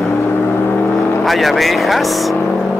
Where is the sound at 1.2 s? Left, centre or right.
Centre.